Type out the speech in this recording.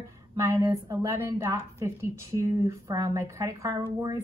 Minus 11.52 from my credit card rewards.